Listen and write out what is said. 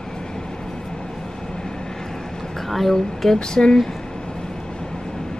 Kyle Gibson.